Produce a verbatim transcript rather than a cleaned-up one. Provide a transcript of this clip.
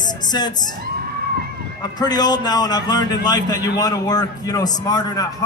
Since I'm pretty old now and I've learned in life that you want to work, you know, smarter, not harder.